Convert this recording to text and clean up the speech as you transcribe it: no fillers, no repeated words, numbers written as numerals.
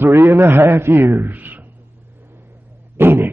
3.5 years, Enoch.